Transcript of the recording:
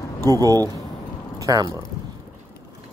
Google Camera.